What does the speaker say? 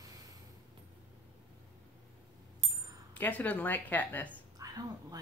Guess who doesn't like Katniss? I don't like.